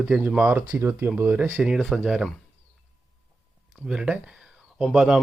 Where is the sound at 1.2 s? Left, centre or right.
Right.